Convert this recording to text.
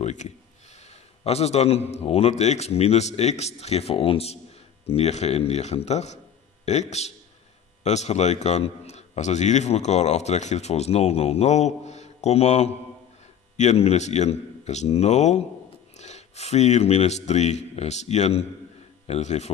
Broodjie. As ons dan 100x minus x gee vir ons 99x is gelyk aan, as ons hierdie van mekaar aftrek, gee dit vir ons 0, 0, 0, komma, 1 minus 1 is 0, 4 minus 3 is 1, en dit gee vir